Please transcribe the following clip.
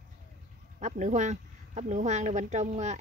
Bắp nữ hoàng, bắp nữ hoàng là vẫn trồng.